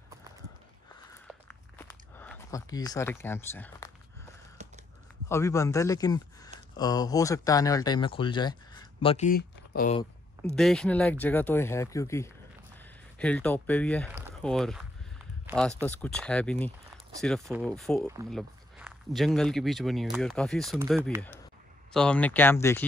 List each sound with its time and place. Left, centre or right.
1.2 s walk: centre
4.6 s a sound: right
5.3 s a man's voice: centre; by 9.9 s left
10.5 s speech: centre
14.1 s a sound: centre
15.8 s speech: centre